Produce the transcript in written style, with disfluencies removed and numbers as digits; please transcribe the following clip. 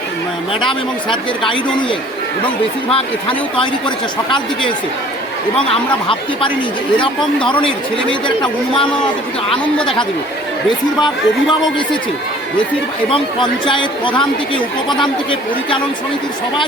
Madam এবং স্যারদের guide অনুযায়ী, এবং বেশিরভাগ এখানেও তৈরি করেছে সকাল দিকে এসে। এবং আমরা ভাবতে পারিনি যে এরকম ধরনের ছেলে মেয়েদের একটা উন্মাদনা, আনন্দ দেখা দেবে। বেশিরভাগ অভিভাবক এসেছে, বেশিরভাগ, এবং পঞ্চায়েত প্রধান থেকে উপপ্রধান থেকে পরিচালন সমিতির সবাই।